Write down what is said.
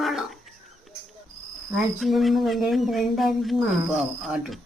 ஆச்சி நம்ம ரெண்டு பேரும் ஃப்ரெண்டாக இருக்குமா? ஆட்டு.